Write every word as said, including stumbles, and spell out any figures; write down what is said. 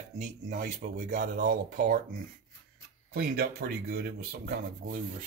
Neat and nice, but we got it all apart and cleaned up pretty good. It was some kind of glue or